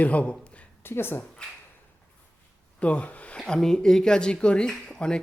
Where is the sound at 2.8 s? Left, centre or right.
Centre.